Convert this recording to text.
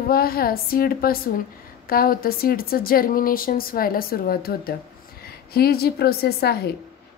ह्या सीडपासून काय होतं, सीडचं जर्मिनेशन्स व्हायला सुरुवात होतं. ही जी प्रोसेस आहे.